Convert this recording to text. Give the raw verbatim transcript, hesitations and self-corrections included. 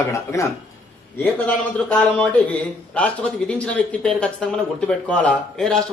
అక్కడ ఓకేనా. ఏ ప్రధానమంత్రి కాలంలో అంటే ఇవి రాష్ట్రపతి విధించిన వ్యక్తి పేరు ఖచ్చితంగా మనం గుర్తుపెట్టుకోవాలా. ఏ రాష్ట్ర